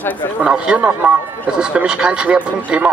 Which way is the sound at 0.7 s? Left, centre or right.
Right.